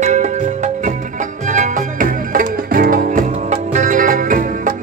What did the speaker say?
(no speech)